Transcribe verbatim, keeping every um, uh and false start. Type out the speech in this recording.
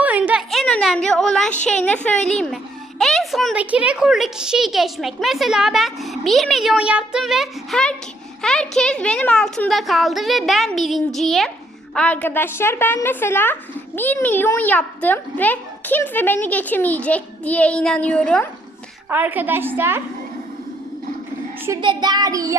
Oyunda en önemli olan şey ne söyleyeyim mi? En sondaki rekorlu kişiyi geçmek. Mesela ben bir milyon yaptım ve her, herkes benim altımda kaldı ve ben birinciyim. Arkadaşlar, ben mesela bir milyon yaptım ve kimse beni geçemeyecek diye inanıyorum. Arkadaşlar, şurada Derya.